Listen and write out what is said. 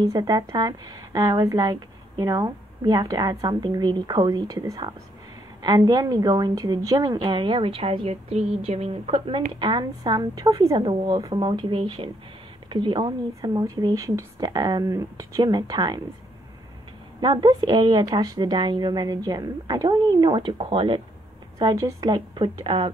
At that time, and I was like, you know, we have to add something really cozy to this house. And then we go into the gymming area, which has your 3 gymming equipment and some trophies on the wall for motivation, because we all need some motivation to gym at times. Now this area attached to the dining room and the gym, I don't even know what to call it, so I just like put a